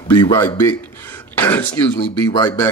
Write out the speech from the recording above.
Be right back. Excuse me, be right back.